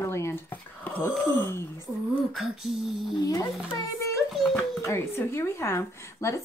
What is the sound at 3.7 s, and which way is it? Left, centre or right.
A child's voice, left.